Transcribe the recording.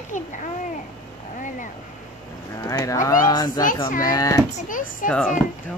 Right on, Uncle Matt. Tell